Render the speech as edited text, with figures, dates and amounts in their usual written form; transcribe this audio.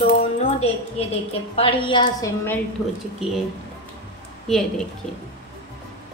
दोनों देखिए देखिए बढ़िया से मेल्ट हो चुकी है। ये देखिए।